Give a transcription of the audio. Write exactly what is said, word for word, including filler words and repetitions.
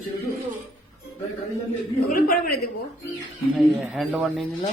ওগুলো পরে পরে দেবো। হ্যান্ড ওভার নিয়ে নিলাম।